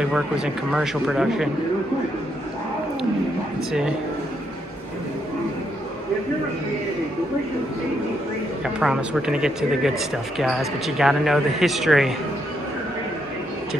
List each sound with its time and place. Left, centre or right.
0.1 s speech: centre
8.7 s speech: centre